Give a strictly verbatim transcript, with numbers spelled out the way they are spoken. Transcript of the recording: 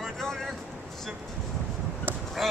Down here. Sit.